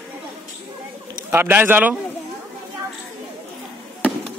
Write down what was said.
आप डैश डालो।